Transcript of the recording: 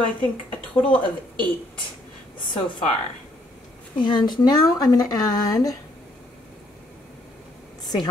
I think a total of 8 so far. And now I'm going to add, let's see how